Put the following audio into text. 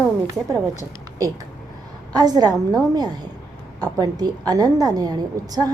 नवमीचे प्रवचन. 1. आज रामनवमी आहे. आपण ती आनंदाने आणि उत्साहाने.